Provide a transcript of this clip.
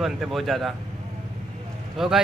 बनते बहुत ज़्यादा। तो गाइस।